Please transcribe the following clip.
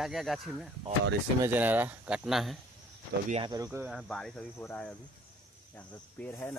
आ गया गाछी में और इसी में जनेरा काटना है। तो अभी यहाँ पे रुके, यहाँ बारिश अभी हो रहा है। अभी यहाँ पे पेड़ है ना।